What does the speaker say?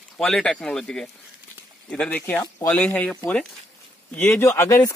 Poly technology के। इधर देखिए आप, पॉली है ये पूरे। ये जो अगर इस